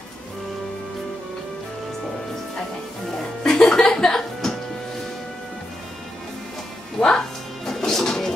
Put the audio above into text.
That's not what it is. Okay, I knew that. What?